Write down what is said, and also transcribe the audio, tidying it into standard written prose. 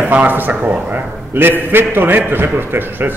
Fa la stessa cosa, eh? L'effetto netto è sempre lo stesso, se